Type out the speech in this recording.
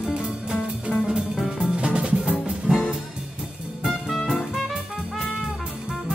(no speech)